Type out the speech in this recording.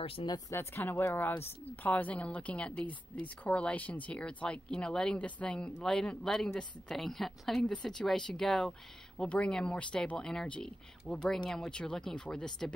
And that's kind of where I was pausing and looking at these correlations here. It's like, you know, letting the situation go will bring in more stable energy, will bring in what you're looking for, the stability.